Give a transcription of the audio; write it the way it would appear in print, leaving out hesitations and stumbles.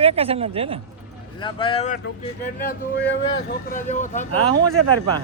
Vacation જ છે ને. એટલે ભાઈ, હવે ટૂંકી કરીને તું હવે છોકરા જેવો થતો. હા, શું છે તારી પાસે?